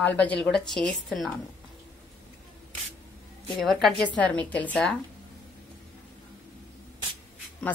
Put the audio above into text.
ఆలు బజ్జీలు కూడా చేస్తున్నాను. ఇవి ఎవరు కట్ చేస్తున్నారు మీకు తెలుసా? మా